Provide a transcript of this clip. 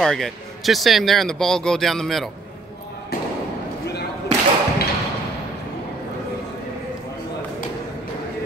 Target. Just same there, and the ball go down the middle.